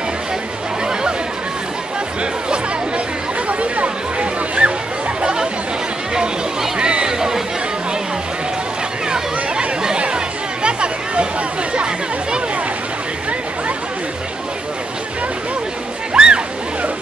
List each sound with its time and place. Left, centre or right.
3.4 s a sound: right
5.2 s chatter: right
6.8 s music: right
7.2 s chatter: centre
9.1 s a sound: right
9.9 s chatter: right
16.1 s music: right